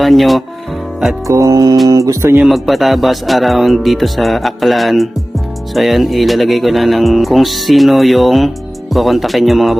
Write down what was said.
Nyo. At kung gusto nyo magpatabas around dito sa Aklan, so ayan, ilalagay ko na ng kung sino yung kukontakin nyo mga.